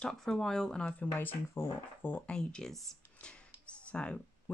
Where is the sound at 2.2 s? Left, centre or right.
Centre.